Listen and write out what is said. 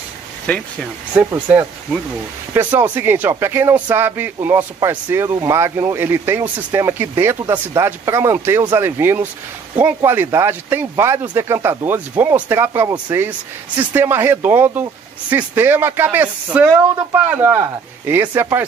100%. 100%? Muito boa. Pessoal, é o seguinte, ó, para quem não sabe, o nosso parceiro Magno, ele tem um sistema aqui dentro da cidade para manter os alevinos com qualidade, tem vários decantadores, vou mostrar para vocês, sistema redondo, sistema Cabeção do Paraná. Esse é parceiro.